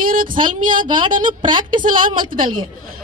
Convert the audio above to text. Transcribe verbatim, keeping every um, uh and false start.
ಸಲ್ಮಿಯಾ garden practice ಎಲ್ಲ ಮಲ್ತಿದಲ್ಗೆ.